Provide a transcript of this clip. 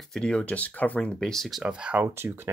Video just covering the basics of how to connect.